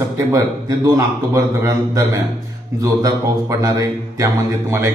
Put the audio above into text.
September ते 2 October दरम्यान जोरदार पाऊस पडणार आहे. त्यामध्ये तुम्हाला एक